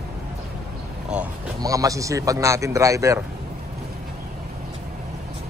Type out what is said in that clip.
Oh, mga masisipag natin driver.